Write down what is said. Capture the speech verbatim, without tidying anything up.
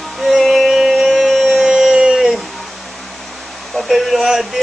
Yay! My baby know how to